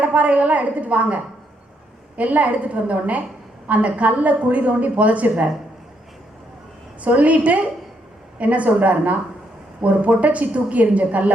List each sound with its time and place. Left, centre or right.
0.0 s a woman's voice: right
7.0 s a woman's voice: right